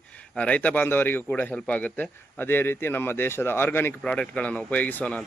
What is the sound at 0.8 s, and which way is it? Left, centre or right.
Speech, left.